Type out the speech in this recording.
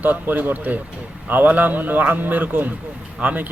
তৎপরিবর্তে। আওয়ালাম নুআম্মিরকুম, আমি কি